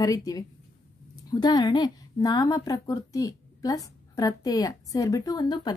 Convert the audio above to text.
ಕರಿತೀವಿ. ಉದಾಹರಣೆ, ನಾಮ ಪ್ರಕೃತಿ ಪ್ಲಸ್ ಪ್ರತ್ಯಯ ಸೇರಿಬಿಟ್ಟು ಒಂದು ಪದ.